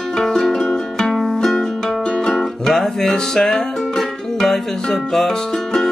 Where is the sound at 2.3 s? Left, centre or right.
Centre.